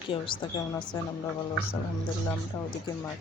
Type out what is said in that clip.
কি অবস্থা, কেমন আছেন? আমরা ভালো আছি আলহামদুলিল্লাহ। আমরা ওদিকে।